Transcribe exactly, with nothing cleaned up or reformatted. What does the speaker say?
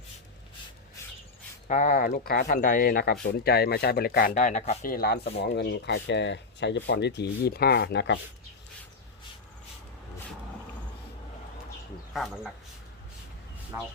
ถ้าลูกค้าท่านใดนะครับ สนใจมาใช้บริการได้นะครับ ที่ร้านสมอเงินคาแคร์ชัยพรวิถี ยี่สิบห้า นะครับ ข้ามหนักๆเรา